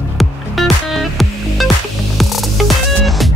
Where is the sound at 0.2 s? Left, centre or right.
Centre.